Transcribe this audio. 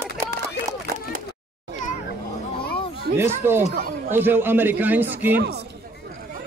Jest to orzeł amerykański.